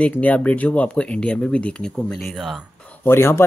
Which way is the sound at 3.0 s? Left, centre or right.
Left.